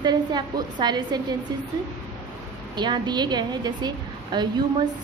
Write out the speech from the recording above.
तरह से आपको सारे सेंटेंसेस यहाँ दिए गए हैं, जैसे you must.